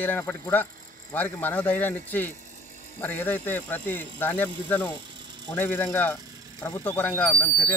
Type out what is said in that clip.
చేయలేనప్పటికీ కూడా వారికి మనోధైర్యాన్ని ఇచ్చి మరి ఏదైతే ప్రతి ధాన్యం గింజను కొనే విధంగా ప్రభుత్వ పరంగా మేము చర్యలు.